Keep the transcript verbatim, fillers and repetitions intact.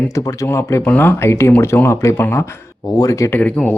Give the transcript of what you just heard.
Tenth படித்தவங்களும் apply பண்ணலாம், ITI முடித்தவங்களும் apply பண்ணலாம். ஒவ்வொரு கேட்டகரிக்கும்.